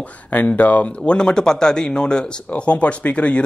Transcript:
And ஒன்று மட்டும் பத்தாது, இன்னொன்று ஹோம் பாட் ஸ்பீக்கர்.